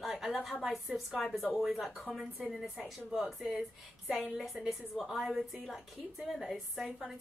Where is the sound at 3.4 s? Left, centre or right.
Centre.